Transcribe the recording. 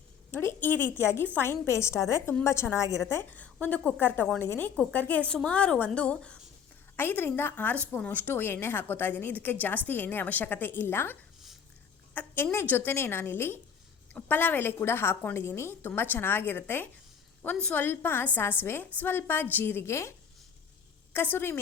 ನೋಡಿ, ಈ ರೀತಿಯಾಗಿ ಫೈನ್ ಪೇಸ್ಟ್ ಆದರೆ ತುಂಬ ಚೆನ್ನಾಗಿರುತ್ತೆ. ಒಂದು ಕುಕ್ಕರ್ ತೊಗೊಂಡಿದ್ದೀನಿ. ಕುಕ್ಕರ್ಗೆ ಸುಮಾರು ಒಂದು 5ರಿಂದ 6 ಸ್ಪೂನಷ್ಟು ಎಣ್ಣೆ ಹಾಕೋತಾ ಇದ್ದೀನಿ. ಇದಕ್ಕೆ ಜಾಸ್ತಿ ಎಣ್ಣೆ ಅವಶ್ಯಕತೆ ಇಲ್ಲ. ಎಣ್ಣೆ ಜೊತೆನೇ ನಾನಿಲ್ಲಿ ಪಲಾವ್ ಎಲೆ ಕೂಡ ಹಾಕ್ಕೊಂಡಿದ್ದೀನಿ, ತುಂಬ ಚೆನ್ನಾಗಿರುತ್ತೆ. ಒಂದು ಸ್ವಲ್ಪ ಸಾಸಿವೆ, ಸ್ವಲ್ಪ ಜೀರಿಗೆ, ಕಸೂರಿ.